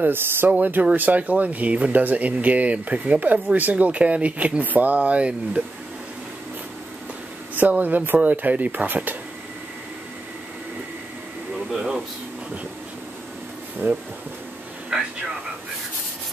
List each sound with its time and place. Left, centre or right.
0.0 s speech: right
0.5 s speech: right
7.5 s speech: right
11.7 s a sound: centre
13.8 s speech: right
14.9 s a sound: centre